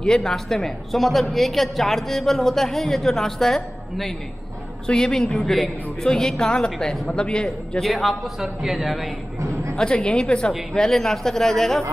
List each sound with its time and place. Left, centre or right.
0.0 s a woman's voice: centre
7.8 s a woman's voice: centre
9.8 s a woman's voice: centre